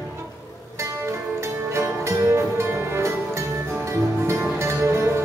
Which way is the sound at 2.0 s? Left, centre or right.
Right.